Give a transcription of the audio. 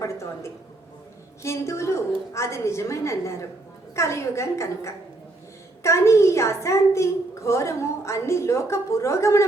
పడుతోంది. హిందువులు అది నిజమేనన్నారు, కలియుగం కనుక. కానీ ఈ అశాంతి ఘోరము అన్ని లోక పురోగమన.